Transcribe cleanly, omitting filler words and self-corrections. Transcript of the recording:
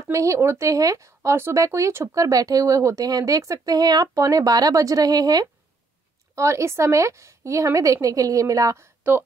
में ही उड़ते हैं और सुबह को ये छुपकर बैठे हुए होते हैं। देख सकते हैं आप 11:45 बज रहे हैं और इस समय ये हमें देखने के लिए मिला। तो।